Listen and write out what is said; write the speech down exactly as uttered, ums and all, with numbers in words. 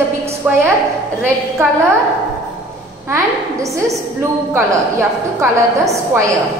The big square, red color, and this is blue color. You have to color the square.